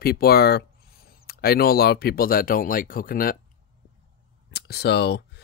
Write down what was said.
I know a lot of people that don't like coconut. So.